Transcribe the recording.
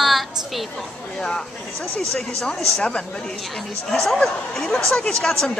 People. Yeah. He says he's only 7, but he looks like he's got some.